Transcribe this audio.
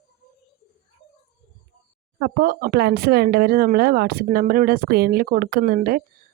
അപ്പോൾ പ്ലാന്റ്സ് വേണ്ടവർ നമ്മൾ വാട്സപ്പ് നമ്പർ ഇവിടെ സ്ക്രീനിൽ കൊടുക്കുന്നുണ്ട്.